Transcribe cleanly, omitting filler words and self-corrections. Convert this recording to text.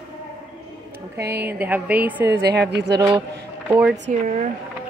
Okay, they have vases. They have these little boards here.